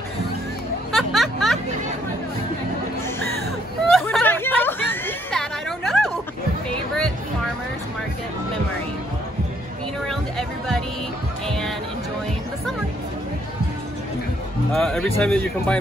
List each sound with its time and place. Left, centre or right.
0.9 s music: centre
3.9 s a sound: centre
10.0 s music: centre
14.7 s speech: centre